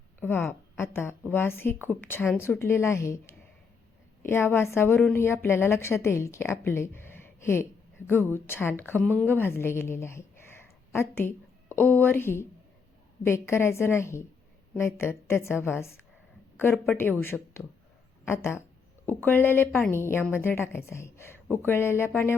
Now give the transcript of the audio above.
वा, आता वासही खूप छान सुटलेला आहे. या वासावरूनही आपल्याला लक्षात येईल की आपले हे गहू छान खमंग भाजले गेलेले आहे. अति ओव्हरही बेक करायचं नाही, नाहीतर त्याचा वास करपट येऊ शकतो. आता उकळलेले पाणी यामध्ये टाकायचं आहे. उकळलेल्या पाण्या.